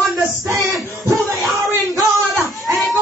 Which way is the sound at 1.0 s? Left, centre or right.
Centre.